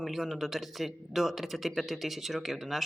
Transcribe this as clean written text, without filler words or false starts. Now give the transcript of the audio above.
Мільйону до 30, до 35 тисяч років до нашої.